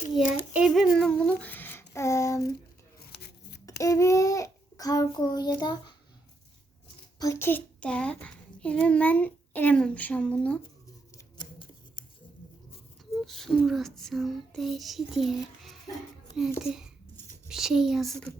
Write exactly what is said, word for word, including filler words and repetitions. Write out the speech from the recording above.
Ya, evi mən bunu ə, evi kargo ya da paketdə evi mən eləməmişəm bunu. Bunu sonra atsam dəyişi deyə nədir? Bir şey yazılıb.